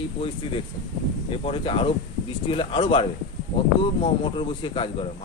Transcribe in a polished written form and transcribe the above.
এই পরিস্থিতি দেখছেন। এরপর হচ্ছে আরও বৃষ্টি হলে আরও বাড়বে। কত মোটর বসিয়ে কাজ করা।